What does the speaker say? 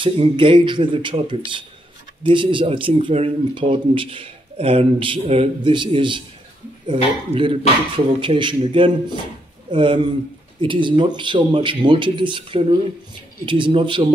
To engage with the topics. This is, I think, very important, and this is a little bit of provocation again. It is not so much multidisciplinary, it is not so